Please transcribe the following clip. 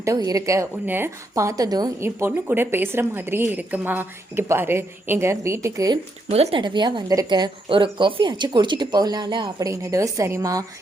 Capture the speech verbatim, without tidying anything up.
இருக்க உன்னை பார்த்ததும் என் பொண்ணு கூட பேசுகிற மாதிரியே இருக்குமா. இங்கே பாரு, எங்கள் வீட்டுக்கு முதல் தடவையாக வந்திருக்க, ஒரு காஃபியாச்சும் குடிச்சிட்டு போகலாம்ல அப்படின்னதும் சரிம்மா.